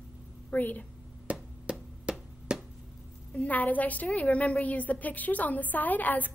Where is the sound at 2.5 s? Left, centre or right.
Centre.